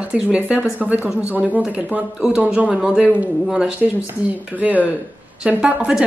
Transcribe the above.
Que je voulais faire parce qu'en fait quand je me suis rendu compte à quel point autant de gens me demandaient où en acheter, je me suis dit purée, j'aime pas, en fait.